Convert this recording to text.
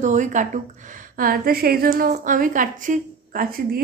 তো ওই কাটুক। তো সেই জন্য আমি কাটছি কাঁচি দিয়ে।